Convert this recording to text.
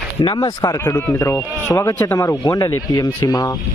નમસ્કાર ખેડૂત મિત્રો, સ્વાગત છે તમારું ગોંડલ એપીએમસીમાં.